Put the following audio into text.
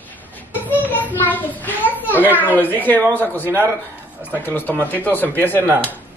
Ok, como les dije, vamos a cocinar hasta que los tomatitos empiecen a